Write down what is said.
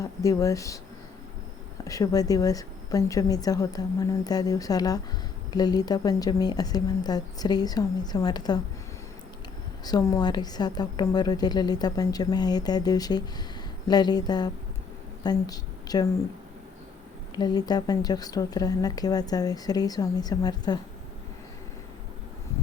दिवस शुभ दिवस पंचमीचा होता, म्हणून त्या दिवसाला ललिता पंचमी असे म्हणतात. श्री स्वामी समर्थ. सोमवारी 7 ऑक्टोबर रोजी ललिता पंचमी आहे. त्या दिवशी ललिता पंचक स्तोत्र नक्की वाचावे. श्री स्वामी समर्थ.